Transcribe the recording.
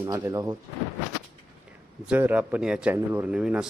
आलेलो आहोत. जर आपण या चॅनलवर नवीन असाल.